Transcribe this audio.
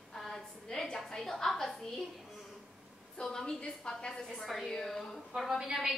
Sebenarnya jaksa itu apa sih? So Mami, this podcast is for you. For maminya.